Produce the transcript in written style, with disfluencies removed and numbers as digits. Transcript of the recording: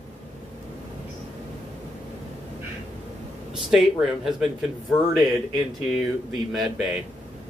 Stateroom has been converted into the med bay.